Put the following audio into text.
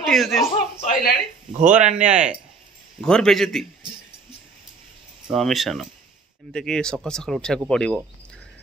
What is this? ଘୋର ଅନ୍ୟାୟ, ଘୋର ବେଜତି। ସ୍ୱାମୀ ଶରଣ। ଏମିତିକି ସକାଳୁ ସକାଳୁ ଉଠିବାକୁ ପଡ଼ିବ।